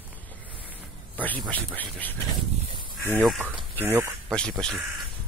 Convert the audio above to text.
Пошли, пошли, пошли, пошли. Тенек, тенек, пошли, пошли.